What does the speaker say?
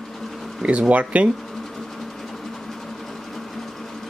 Is working.